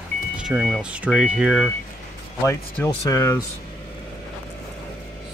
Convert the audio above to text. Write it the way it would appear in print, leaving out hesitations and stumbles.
Steering wheel straight here. Light still says